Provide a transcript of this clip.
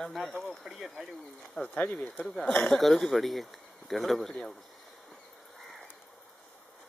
ना तो पड़ी है थाड़ी हुई। अब थाड़ी भी करूँ क्या? तो करो की पड़ी है घंटों पर।